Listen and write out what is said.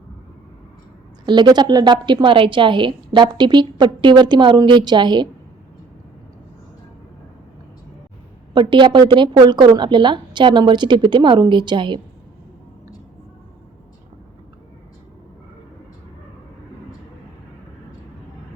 लगेच आपल्याला डापटीप मारायची आहे. डापटीप ही पट्टीवरती मारून घ्यायची आहे. पट्टी या पद्धतीने फोल्ड करून आपल्याला 4 नंबरची टीप इथे मारून घ्यायची आहे.